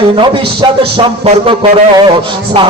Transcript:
নবীর সাথে সম্পর্ক করো।